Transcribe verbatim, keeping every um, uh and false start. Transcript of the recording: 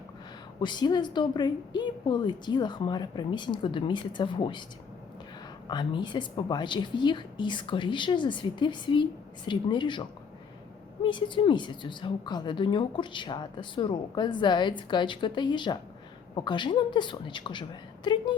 Усілись добре, і полетіла хмара прямісінько до місяця в гості. А місяць побачив їх і скоріше засвітив свій срібний ріжок. Місяцю, місяцю, загукали до нього курчата, сорока, заєць, качка та їжак. Покажи нам, де сонечко живе. Три дні.